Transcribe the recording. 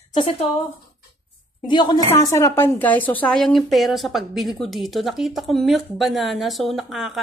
Tapos ito, hindi ako nasasarapan, guys. So, sayang yung pera sa pagbili ko dito. Nakita ko milk banana. So,